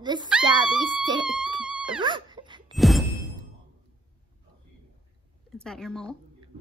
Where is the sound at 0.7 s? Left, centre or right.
Centre.